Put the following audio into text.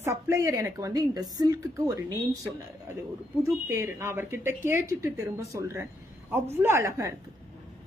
Supplier எனக்கு வந்து இந்த சில்க்குக்கு ஒரு நேம் சொன்னார். அது ஒரு புது பேர். நான் அவர்கிட்ட கேட்டுட்டு திரும்ப சொல்றேன். அவ்வளோ அழகா இருக்கு.